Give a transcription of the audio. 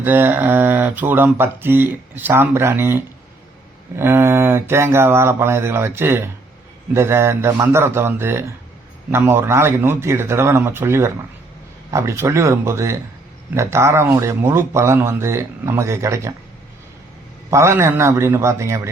சூடம், பத்தி, சாம்பிராணி, தேங்காய், வாழைப்பழம் இதுகளை வச்சு இந்த மந்திரத்தை வந்து நம்ம ஒரு நாளைக்கு 108 தடவை நம்ம சொல்லி வரணும். அப்படி சொல்லி வரும்போது இந்த தாராமனுடைய முழு பலன் வந்து நமக்கு கிடைக்கும். பலன் என்ன அப்படின்னு பார்த்தீங்க.